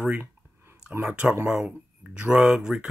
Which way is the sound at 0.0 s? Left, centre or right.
Centre.